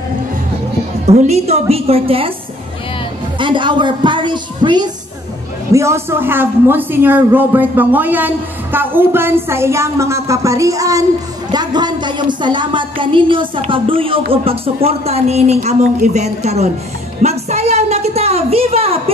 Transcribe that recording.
Julito B. Cortez, and our parish priest. We also have Monsignor Robert Bangoyan, kauban sa iyang mga kaparian. Daghan kayong salamat kaninyo sa pagduyog o pagsuporta niining among event karon. Magsayaw na kita. Viva!